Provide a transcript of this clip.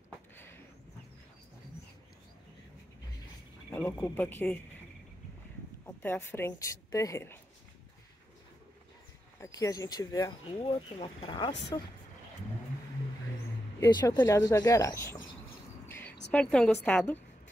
Ela ocupa aqui até a frente do terreno. Aqui a gente vê a rua, tem uma praça. E este é o telhado da garagem. Espero que tenham gostado.